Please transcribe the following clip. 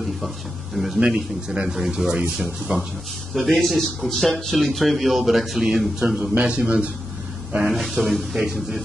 Function. And there's many things that enter into our utility function. So this is conceptually trivial, but actually in terms of measurement and actual implications,